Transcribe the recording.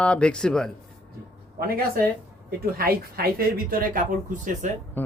ভেক্সিবল। অনেকে আছে একটু হাই ফাইভের ভিতরে কাপড় খুঁজতেছে।